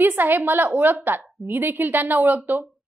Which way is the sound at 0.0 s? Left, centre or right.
Right.